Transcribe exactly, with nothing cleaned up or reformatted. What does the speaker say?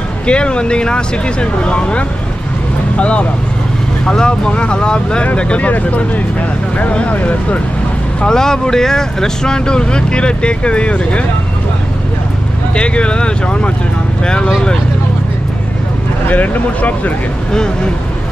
KL வந்தீங்கன்னா city centre வாங்க, ஹலாப் ஹலாப் வாங்க. ஹலாபில் இந்த கெபாப் ரெஸ்டாரண்ட் ஹலாபுடைய ரெஸ்டாரண்ட்டும் இருக்குது, கீழே டேக்அவேயும் இருக்குது. டேக்அவேல தான் ஷவர்மா வச்சுருக்காங்க, வேறு லெவலில் இருக்குது. இங்கே ரெண்டு மூணு ஷாப்ஸ் இருக்கு. ம் ம்.